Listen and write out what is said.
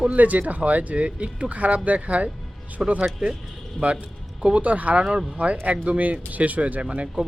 করলে যেটা হয় যে একটু খারাপ দেখায় ছোট থাকতে, বাট কবুতর হারানোর ভয় একদমই শেষ হয়ে যায়। মানে।